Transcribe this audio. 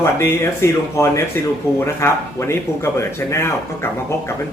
วัสดี FC ลุงพล FC ลุงภูนะครับ วันนี้ภูกระเบิด Channel ก็กลับมาพบกับ